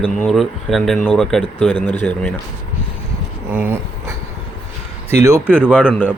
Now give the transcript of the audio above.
200 2800 അടുത്ത് വരുന്നൊരു ചെറുമീനാണ്. സിലോപ്പി ഒരുപാടുണ്ട്.